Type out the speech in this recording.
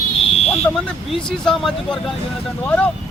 కొంతమంది బీసీ సామాజిక వర్గానికి చెందినటువంటి వారు.